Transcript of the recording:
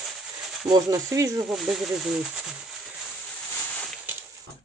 Можна свіжого, без різниці.